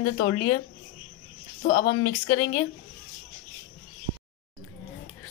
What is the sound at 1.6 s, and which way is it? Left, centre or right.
Speech, left.